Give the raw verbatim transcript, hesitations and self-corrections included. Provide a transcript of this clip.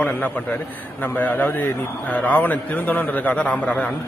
என்ன பண்றாரு, நம்ம அதாவது நீ ராவணன் திருந்தணுன்றதுக்காக தான் ராமர்.